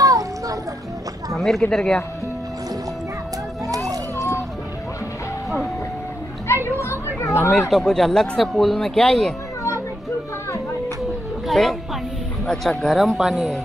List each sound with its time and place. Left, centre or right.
0.0 s music: right
1.3 s a sound: centre
1.7 s speech: centre
3.6 s a sound: right
6.8 s children playing: left
7.5 s speech: centre
11.4 s speech: centre